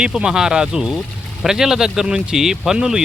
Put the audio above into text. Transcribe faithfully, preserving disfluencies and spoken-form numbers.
దిలీప్ మహారాజు ప్రజల దగ్గర నుంచి పన్నులు.